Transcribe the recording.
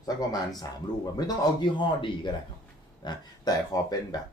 สักประมาณ 3 ลูกไม่ต้องเอายี่ห้อดีก็ได้ครับนะแต่ขอเป็นแบบ